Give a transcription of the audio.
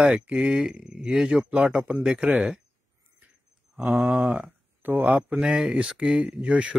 है कि ये जो प्लॉट अपन देख रहे हैं, तो आपने इसकी जो